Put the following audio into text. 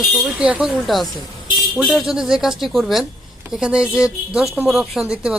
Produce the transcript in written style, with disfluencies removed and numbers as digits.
ছবিটি এখন উল্টা আছে। উল্টার জন্য যে কাজটি করবেন, এখানে এই যে 10 নম্বর অপশান দেখতে পাচ্ছেন।